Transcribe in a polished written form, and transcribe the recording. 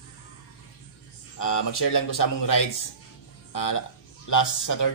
Mag-share lang ko sa among rides last Saturday.